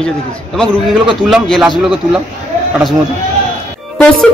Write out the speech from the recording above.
নিজে দেখেছি এবং রুগীগুলোকে তুললাম, যে লাশগুলোকে তুললাম টাটা সুমোতে। পশ্চিম।